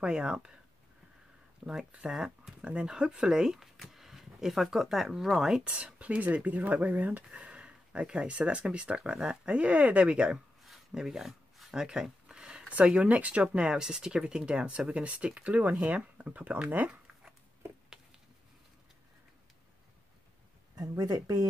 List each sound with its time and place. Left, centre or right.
0.0 s speech: centre
1.9 s speech: centre; by 7.2 s right
7.2 s speech: right
10.6 s a sound: centre
12.7 s speech: right